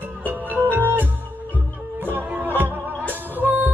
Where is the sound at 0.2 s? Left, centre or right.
Right.